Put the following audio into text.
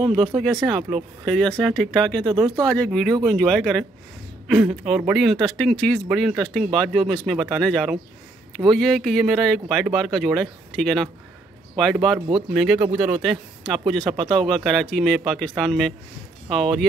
दोस्तों कैसे हैं आप लोग, खैरियत से हैं, ठीक ठाक हैं। तो दोस्तों आज एक वीडियो को एंजॉय करें और बड़ी इंटरेस्टिंग चीज़, बड़ी इंटरेस्टिंग बात जो मैं इसमें बताने जा रहा हूँ वो ये है कि ये मेरा एक वाइट बार का जोड़ा है, ठीक है ना। वाइट बार बहुत महंगे कबूतर होते हैं, आपको जैसा पता होगा कराची में, पाकिस्तान में। और ये